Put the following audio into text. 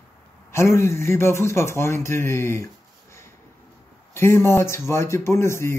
Hallo liebe Fußballfreunde, Thema zweite Bundesliga.